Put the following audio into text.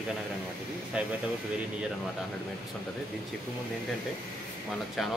నగర్ అనమాట. ఇది cyber towers very near అనమాట, 100 మీటర్స్ ఉంటుంది. దీని చెప్పే ముందు ఏంటంటే మన ఛానల్.